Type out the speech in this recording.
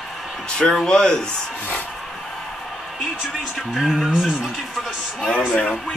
It sure was. Each of these competitors is looking for the slightest. Oh no.